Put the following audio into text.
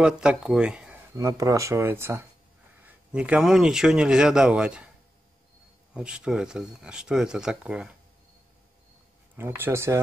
Вот такой напрашивается. Никому ничего нельзя давать. Вот что это такое? Вот сейчас я.